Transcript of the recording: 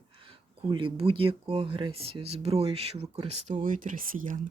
Кулі, будь-яку агресію, зброю, що використовують росіяни.